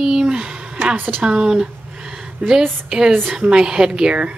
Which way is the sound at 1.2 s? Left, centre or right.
Centre.